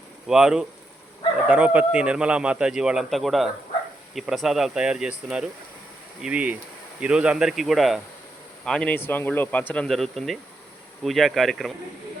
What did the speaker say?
వారు ధర్మపత్ని నిర్మలా మాతాజీ వాళ్ళంతా కూడా ఈ ప్రసాదాలు తయారు చేస్తున్నారు. ఇవి ఈరోజు అందరికీ కూడా ఆంజనేయ స్వామి గుడిలో పంచడం జరుగుతుంది పూజా కార్యక్రమం.